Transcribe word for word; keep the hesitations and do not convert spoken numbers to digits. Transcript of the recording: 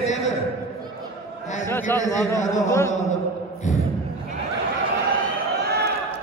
Sal.